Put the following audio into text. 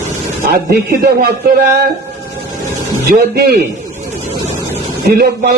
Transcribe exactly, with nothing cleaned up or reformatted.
আর দীক্ষিত ভক্তরা যদি তিলকমালা।